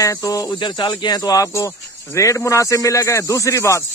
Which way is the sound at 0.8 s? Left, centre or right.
Left.